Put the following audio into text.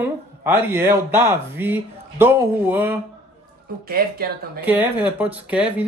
Ariel, Davi, Dom Juan. O Kevin, que era também. Kevin, né? Pode ser Kevin.